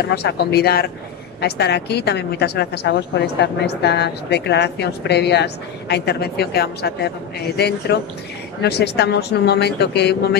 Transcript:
A convidar a estar aquí. Tamén moitas grazas a vos por estar nestas declaracións previas á intervención que vamos a ter dentro. Nos estamos nun momento que é un momento.